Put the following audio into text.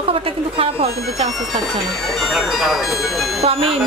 খাবারটা কিন্তু খারাপ হওয়ার কিন্তু চান্সেস থাকছে না। তো আমি।